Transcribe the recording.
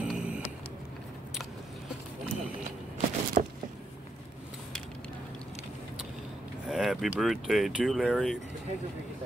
Happy birthday to Larry.